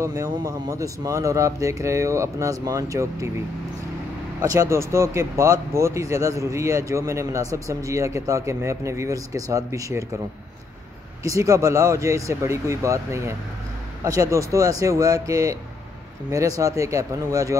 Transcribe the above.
मैं हूं मोहम्मद उस्मान और आप देख रहे हो अपना ज़मान चौक टीवी। अच्छा दोस्तों, कि बात बहुत ही ज़्यादा ज़रूरी है जो मैंने मुनासिब समझी है कि ताकि मैं अपने व्यूअर्स के साथ भी शेयर करूं। किसी का भला हो जाए, इससे बड़ी कोई बात नहीं है। अच्छा दोस्तों, ऐसे हुआ है कि मेरे साथ एक हैपन हुआ है जो।